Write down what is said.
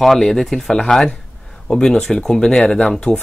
Farlig i det tilfellet her å begynne å skulle kombinere dem to.